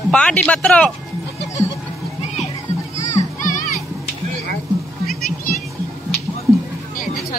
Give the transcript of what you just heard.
பாட்டி பத்திரம்.